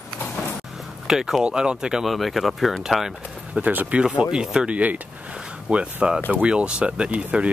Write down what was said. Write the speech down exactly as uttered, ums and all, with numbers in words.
Okay, Colt, I don't think I'm gonna make it up here in time, but there's a beautiful E thirty-eight with uh, the wheels that the E thirty-eight.